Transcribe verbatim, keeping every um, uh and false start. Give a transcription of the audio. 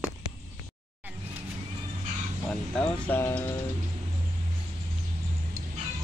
one thousand.